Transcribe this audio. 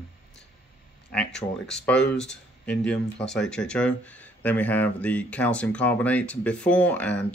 Actual exposed indium plus HHO. Then we have the calcium carbonate before and